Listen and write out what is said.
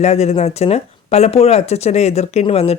ഇല്ലാതിരുന്ന അച്ഛന് പലപ്പോഴും അച്ചച്ചനെ എതിർക്കേണ്ടി വന്നിട്ടുണ്ട്.